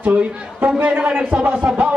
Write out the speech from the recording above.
Choy, dugay na ka nagsaba-saba.